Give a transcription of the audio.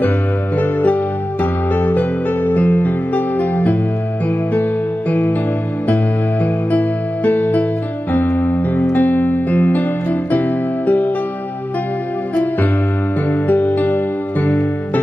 (no speech)